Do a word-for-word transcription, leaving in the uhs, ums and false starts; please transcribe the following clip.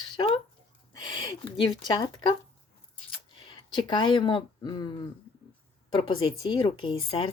Що, дівчатка, чекаємо м, пропозиції руки і серця.